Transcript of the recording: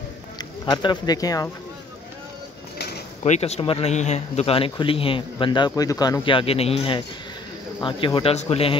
हर तरफ देखें आप, कोई कस्टमर नहीं है, दुकानें खुली हैं, बंदा कोई दुकानों के आगे नहीं है। आपके होटल्स खुले हैं।